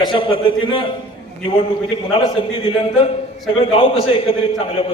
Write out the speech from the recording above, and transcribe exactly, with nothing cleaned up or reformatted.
कशा पद्धतीनं निवडणूक, म्हणजे कुणाला संधी दिल्यानंतर सगळं गाव कसं एकत्रित चांगल्या.